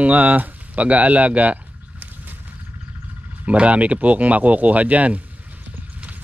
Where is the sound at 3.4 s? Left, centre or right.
Right.